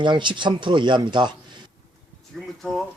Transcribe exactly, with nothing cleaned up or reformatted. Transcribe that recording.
십삼 퍼센트 이하입니다. 지금부터.